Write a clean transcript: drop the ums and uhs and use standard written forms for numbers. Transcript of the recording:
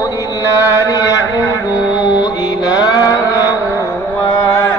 إلا ليعبدوا إلها.